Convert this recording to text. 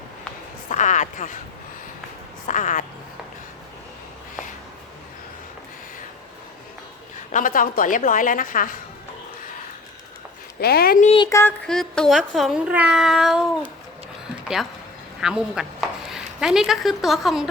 สะอาดค่ะ สะอาด เรามาจองตั๋วเรียบร้อยแล้วนะคะ และนี่ก็คือตั๋วของเรา เดี๋ยว หามุมก่อน และนี่ก็คือตั๋วของ